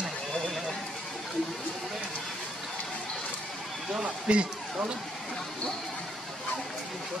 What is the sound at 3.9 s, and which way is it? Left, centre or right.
Speech, right.